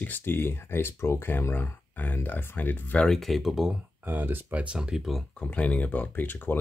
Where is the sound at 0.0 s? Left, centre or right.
Left.